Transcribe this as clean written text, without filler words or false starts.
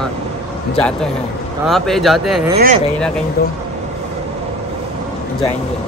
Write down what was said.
जाते हैं। कहाँ पे जाते हैं? कहीं ना कहीं तो जाएंगे।